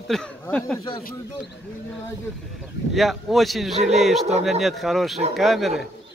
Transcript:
Они сейчас уйдут и не найдете. Я очень жалею, что у меня нет хорошей камеры.